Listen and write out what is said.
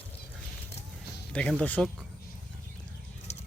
দেখেন দর্শক।